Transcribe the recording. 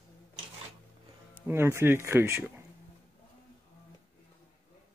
Een M4 Crucial.